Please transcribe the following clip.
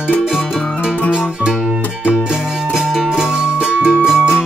(no speech)